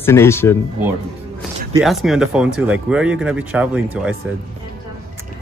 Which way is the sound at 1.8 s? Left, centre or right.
Centre.